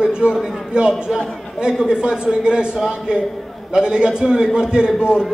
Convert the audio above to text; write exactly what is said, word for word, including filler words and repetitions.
Giorni di pioggia, ecco che fa il suo ingresso anche la delegazione del quartiere Borgo.